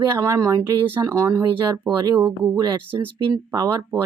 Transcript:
আমার monetisation on হয়ে যাওয়ার পরেও Google AdSense pin পাওয়ার পরে।